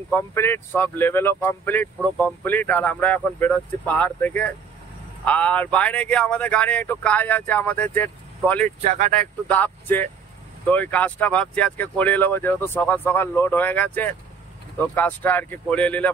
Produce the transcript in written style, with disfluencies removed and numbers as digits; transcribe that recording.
Complete, সব লেভেলও complete, পুরো complete. আর আমরা এখন বেরোচ্ছি পাহাড় থেকে। আর বাইরে গিয়ে আমাদের গাড়ি একটু কাজ আছে, আমাদের যে ট্রলির চাকাটা একটু দাবছে, তো ওই কাজটা ভাবছি আজকে করিয়ে নেবো, যেহেতু সকাল সকাল লোড হয়ে গেছে, তো কাজটা আর কি করিয়ে নিলে।